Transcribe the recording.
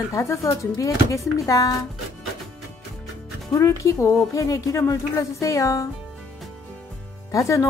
다져서 준비해 두겠습니다. 불을 켜고 팬에 기름을 둘러주세요. 다져